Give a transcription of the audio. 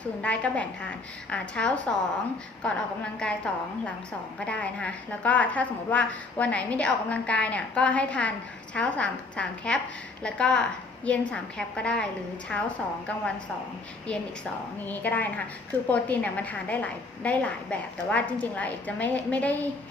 ซูลได้ก็แบ่งทานเช้า 2 ก่อนออกกำลังกาย 2 หลัง 2 ก็ได้นะคะ แล้วก็ถ้าสมมติว่าวันไหนไม่ได้ออกกำลังกายเนี่ยก็ให้ทานเช้า 3 แคป แล้วก็เย็น 3 แคปก็ได้ หรือเช้า 2 กลางวัน 2 เย็นอีก 2 อย่างนี้ก็ได้นะคะ คือโปรตีนเนี่ยมันทานได้หลายแบบ แต่ว่าจริงๆแล้วเอกจะไม่ได้